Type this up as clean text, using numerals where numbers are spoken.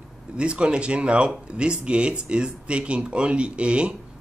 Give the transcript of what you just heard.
This connection now, this gate is taking only A.